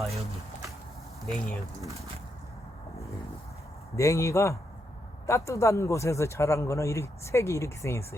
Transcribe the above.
여기 냉이, 여기. 냉이가 따뜻한 곳에서 자란 거는 이렇게 색이 이렇게 생겼어요.